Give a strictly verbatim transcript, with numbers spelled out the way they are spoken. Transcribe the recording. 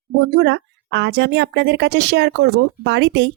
বন্ধুরা, আজ আমি আপনাদের কাছে শেয়ার করব বাড়িতেই।